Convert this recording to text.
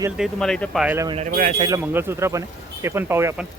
ते तुम्हाला इथे पाहायला मिळणार आहे. बघा, या साईडला मंगळसूत्र पण आहे, ते पण पाहूया आपण.